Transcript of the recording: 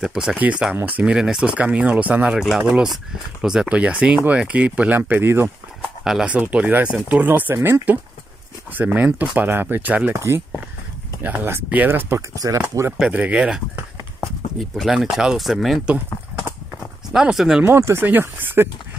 Pues aquí estamos y miren, estos caminos los han arreglado los de Atoyacingo. Y aquí pues le han pedido a las autoridades en turno cemento para echarle aquí a las piedras, porque pues era pura pedreguera y pues le han echado cemento. Estamos en el monte, señores.